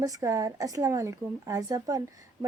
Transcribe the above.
नमस्कार, अस्सलाम वालेकुम. आज आपण.